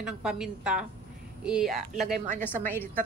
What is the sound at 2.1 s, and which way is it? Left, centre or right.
Speech, right.